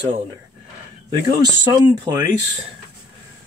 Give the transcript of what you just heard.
Cylinder. They go someplace.